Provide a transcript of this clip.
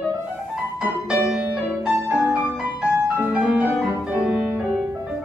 (no speech)